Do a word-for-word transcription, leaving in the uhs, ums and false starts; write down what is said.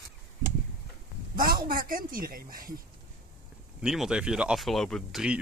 Waarom herkent iedereen mij? Niemand heeft je de afgelopen drie.